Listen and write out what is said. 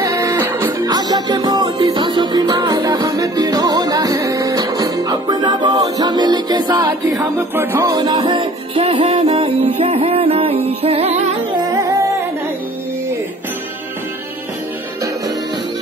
आशा के मोती सांसों की माला हमें पिरोना है, अपना बोझ मिल के साथ ही हमको ढोना है। शहनाई शहनाई शहनाई।